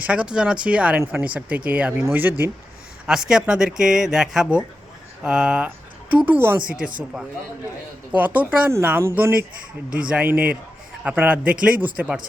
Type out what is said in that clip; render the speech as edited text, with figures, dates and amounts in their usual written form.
স্বাগত জানাচ্ছি RN furniture থেকে, আমি মইজুদ্দিন। আজকে আপনাদেরকে দেখাবো 2 to 1 সিটের সোফা, কতটা নান্দনিক ডিজাইনের, আপনারা দেখলেই বুঝতে পারছেন।